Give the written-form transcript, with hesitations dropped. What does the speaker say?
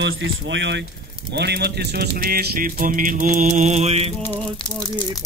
Милости Своей, молимо Ти се, услыши и помилуй. Господи.